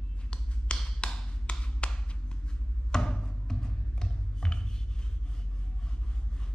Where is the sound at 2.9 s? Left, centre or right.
Centre.